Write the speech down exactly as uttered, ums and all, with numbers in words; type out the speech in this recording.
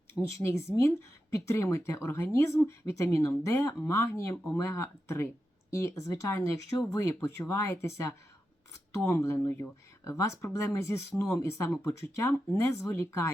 Нічних змін підтримуйте організм вітаміном Д, магнієм, омега три. І, звичайно, якщо ви почуваєтеся втомленою, у вас проблеми зі сном і самопочуттям, не зволікайте.